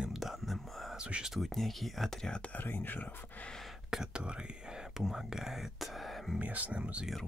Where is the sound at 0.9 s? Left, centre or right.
Right.